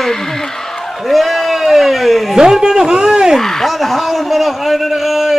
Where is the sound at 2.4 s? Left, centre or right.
Centre.